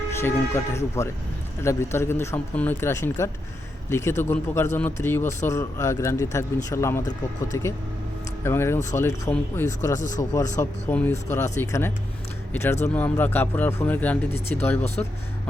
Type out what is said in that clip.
সেগুন কাঠের উপরে। এটা ভিতরে কিন্তু সম্পূর্ণ কেরাসিন কাঠ। লিখিত গুণ প্রকার জন্য 30 বছর গ্যারান্টি থাকবে ইনশাল্লাহ আমাদের পক্ষ থেকে। এবং এরকম solid foam use করা আছে, সোফার সব ফোম ইউজ করা আছে এখানে। এটার জন্য আমরা কাপড় আর ফোমের গ্যারান্টি দিচ্ছি 10 বছর।